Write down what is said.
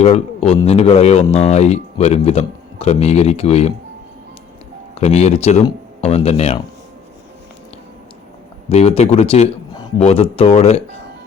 ഒന്നിനു പിറകെ ഒന്നായി വരും വിധം ക്രമീകരിച്ചതും അവൻ തന്നെയാണ്. ദൈവത്തെക്കുറിച്ച് ബോധത്തോടെ.